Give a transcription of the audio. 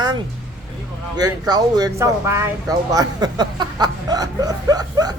ง เวียนเสาเวียน เศร้าบาย เสาบาย